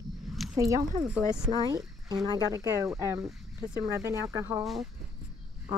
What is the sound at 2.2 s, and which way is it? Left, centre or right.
Speech, centre.